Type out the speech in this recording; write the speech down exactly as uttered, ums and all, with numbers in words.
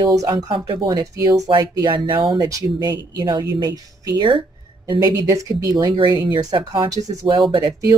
Uncomfortable and it feels like the unknown that you may, you know, you may fear. And maybe this could be lingering in your subconscious as well, but it feels